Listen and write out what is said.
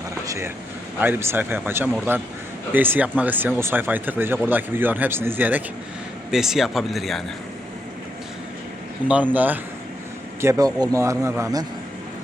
Şeye ayrı bir sayfa yapacağım. Oradan besi yapmak isteyen o sayfayı tıklayacak. Oradaki videoların hepsini izleyerek besi yapabilir yani. Bunların da gebe olmalarına rağmen.